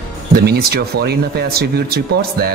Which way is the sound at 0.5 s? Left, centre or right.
Right.